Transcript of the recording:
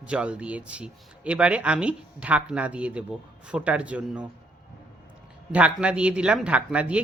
জল দিয়েছি। এবারে আমি ঢাকনা দিয়ে দেব ফোটার জন্য। ঢাকনা দিয়ে দিলাম। ঢাকনা দিয়ে।